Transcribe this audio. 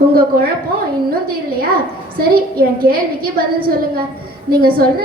உங்க குழப்பம் இன்னும் தீரலையா? சரி, என் கேள்விக்கு பதில் சொல்லுங்க. நீங்க சொல்ற